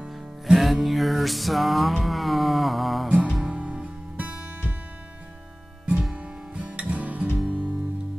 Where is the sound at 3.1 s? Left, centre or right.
Centre.